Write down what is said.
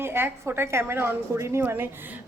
এক ফোঁটা camera on করিনি, মানে।